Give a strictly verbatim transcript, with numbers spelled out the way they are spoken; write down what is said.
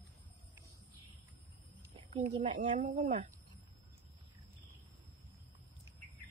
Tin chị mẹ nhắm con mà.